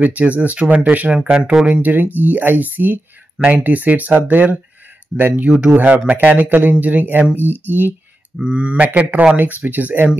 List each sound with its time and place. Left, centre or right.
0.0 s speech: right
1.7 s speech: right
3.3 s speech: centre
5.7 s speech: right
8.5 s speech: centre